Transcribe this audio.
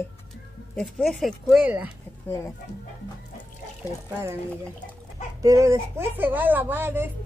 Después se cuela, se cuela. Prepara, mira. Pero después se va a lavar.